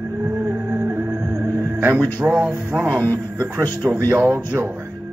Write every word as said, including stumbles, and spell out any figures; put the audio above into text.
And we draw from the crystal the all joy.